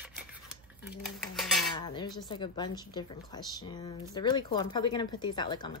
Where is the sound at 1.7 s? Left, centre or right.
Centre.